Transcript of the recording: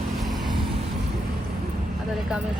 आतां ताका आमी